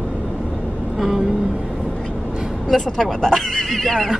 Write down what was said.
Let's not talk about that. Yeah.